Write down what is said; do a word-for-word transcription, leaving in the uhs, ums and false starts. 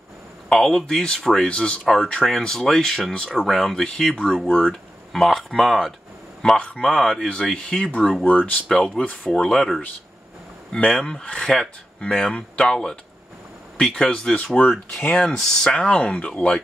All of these phrases are translations around the Hebrew word Machmad. Machmad is a Hebrew word spelled with four letters, Mem, Chet, Mem, Dalet. Because this word can sound like